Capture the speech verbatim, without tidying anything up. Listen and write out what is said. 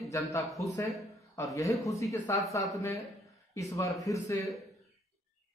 जनता खुश है और यही खुशी के साथ साथ में इस बार फिर से।